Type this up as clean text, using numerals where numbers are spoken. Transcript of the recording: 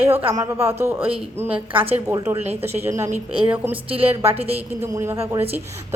যাই হোক, আমার বাবা অত ওই কাঁচের বোল টোল নেই, তো সেই জন্য আমি এরকম স্টিলের বাটিতেই কিন্তু মুড়ি মাখা করেছি। তো।